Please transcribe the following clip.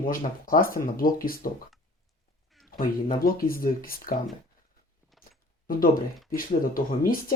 Можна покласти на блок кісток. Ой, на блок із кістками. Ну добре, пішли до того місця.